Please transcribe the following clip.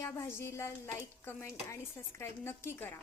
या भाजीला like, comment आणि सबस्क्राईब नक्की करा.